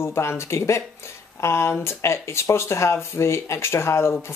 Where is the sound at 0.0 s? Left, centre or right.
Left.